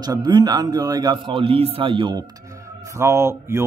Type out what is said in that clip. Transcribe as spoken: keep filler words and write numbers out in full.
Bühnenangehöriger Frau Lisa Jopt. Frau Jopt.